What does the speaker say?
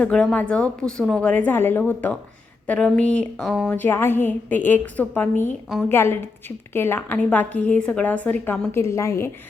सगळं माझं पुसून वगैरे झालेलं होतं. तर मी जे आहे ते एक सोफा मी गॅलरीत शिफ्ट केला आणि बाकी हे सगळं असं रिकामं केलेलं आहे.